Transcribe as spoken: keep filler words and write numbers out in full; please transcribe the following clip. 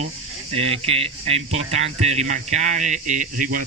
Eh, che è importante rimarcare e riguardare.